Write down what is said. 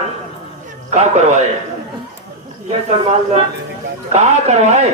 का करवाए? ये सर मान लो। का करवाए?